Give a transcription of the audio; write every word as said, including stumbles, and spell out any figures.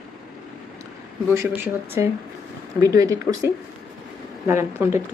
বসে বসে হচ্ছে ভিডিও এডিট করছি। দাঁড়ান, ফোনটা একটু।